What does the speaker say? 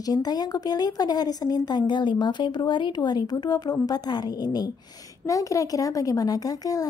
Cinta yang kupilih pada hari Senin tanggal 5 Februari 2024 hari ini. Nah, kira-kira bagaimanakah kelanjutan?